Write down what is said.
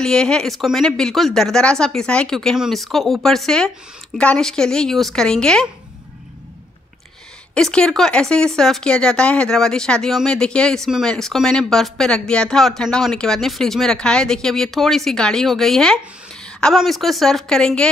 लिए है। इसको मैंने बिल्कुल दरदरा सा पीसा है क्योंकि हम इसको ऊपर से गार्निश के लिए यूज़ करेंगे। इस खीर को ऐसे ही सर्व किया जाता है हैदराबादी शादियों में। देखिए इसको मैंने बर्फ़ पे रख दिया था और ठंडा होने के बाद में फ्रिज में रखा है। देखिए अब ये थोड़ी सी गाढ़ी हो गई है। अब हम इसको सर्व करेंगे।